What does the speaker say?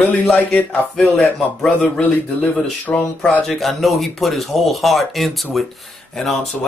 Really like it. I feel that my brother really delivered a strong project. I know he put his whole heart into it. And so.